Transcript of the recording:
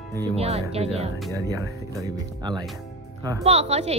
ไม่มีหมดเลย ยอดเยี่ยม ยอดเยี่ยมเลยอะไรอ่ะ บอกเขาเฉ